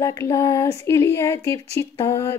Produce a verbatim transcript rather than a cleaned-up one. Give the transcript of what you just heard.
La classe, il y a des petites tables.